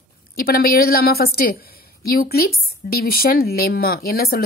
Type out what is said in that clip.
இப்போ நம்ம எழுதலாமா? First Euclid's division lemma என்ன சொல்லுது?